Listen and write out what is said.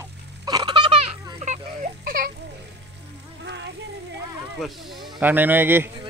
Kang nai no egi.